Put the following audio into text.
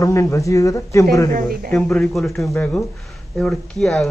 Permanent भएपछि यो त temporary भयो, temporary colostomy bag हो। यसबाट के आएको?